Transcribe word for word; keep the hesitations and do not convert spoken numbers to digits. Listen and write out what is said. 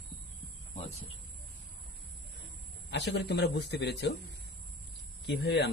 Wall set. আশা করি তোমরা বুঝতে পেরেছো কিভাবে।